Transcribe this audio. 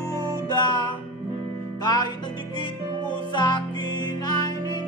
Kahit ang dikit mo sa akin ay.